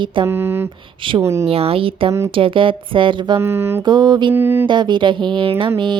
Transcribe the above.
శూన్యాయితం జగత్సర్వం Govinda విరహేణ May.